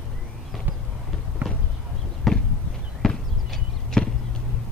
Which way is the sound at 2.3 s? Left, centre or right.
Centre.